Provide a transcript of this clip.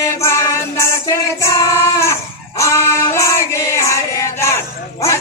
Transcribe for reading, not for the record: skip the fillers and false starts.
ಬಂದ. ಆವಾಗೆ ಹರಿದ.